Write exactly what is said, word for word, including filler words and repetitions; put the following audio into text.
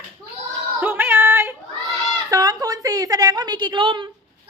ถูกไหมเอ่ยสองคูณสี่แสดงว่ามีกี่กลุ่ม